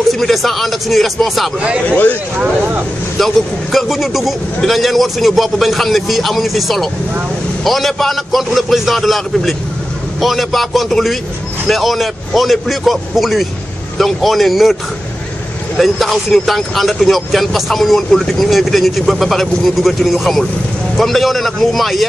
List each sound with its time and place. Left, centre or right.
0.1 s speech: centre
1.9 s speech: left
2.3 s speech: right
3.2 s speech: centre
15.8 s speech: centre